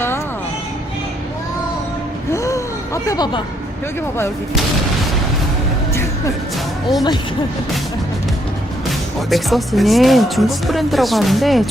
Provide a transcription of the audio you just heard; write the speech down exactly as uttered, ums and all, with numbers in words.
앞에 봐봐. 여기 봐봐, 여기. Oh my God. 맥서스는 중국 브랜드라고 하는데.